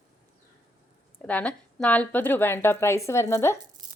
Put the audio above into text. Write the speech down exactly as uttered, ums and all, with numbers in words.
ഇതാണ് നാൽപ്പത് രൂപയാണ് കേട്ടോ പ്രൈസ് വരുന്നത്.